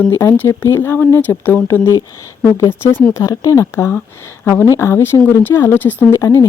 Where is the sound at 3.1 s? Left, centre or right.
Left.